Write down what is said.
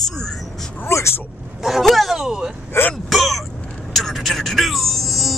Lisa. Whoa! And Bert.